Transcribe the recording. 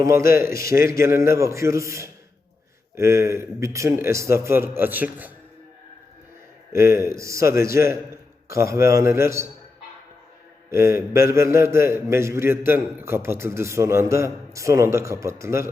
Normalde şehir geneline bakıyoruz. Bütün esnaflar açık. Sadece kahvehaneler, berberler de mecburiyetten kapatıldı son anda. Son anda kapattılar.